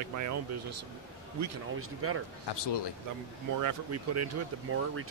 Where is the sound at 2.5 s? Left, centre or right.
Left.